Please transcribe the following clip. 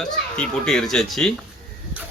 தீ போட்டு எரிச்சாச்சு.